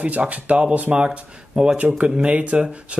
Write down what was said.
Iets acceptabels maakt, maar wat je ook kunt meten.